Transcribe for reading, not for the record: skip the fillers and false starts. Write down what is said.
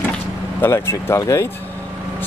Electric tailgate.